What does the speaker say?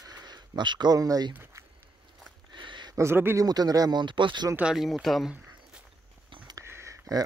Na Szkolnej. No zrobili mu ten remont, posprzątali mu tam.